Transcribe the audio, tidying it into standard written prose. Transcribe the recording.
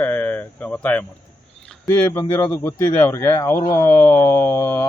ಒತ್ತಾಯ ಮಾಡ್ತೀವಿ. ಸುದ್ದಿ ಬಂದಿರೋದು ಗೊತ್ತಿದೆ ಅವ್ರಿಗೆ. ಅವರು.